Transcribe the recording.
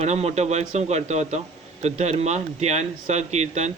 ઘણો મોટો વર્ગ શું કરતો હતો? તો ધર્મ, ધ્યાન, સકીર્તન.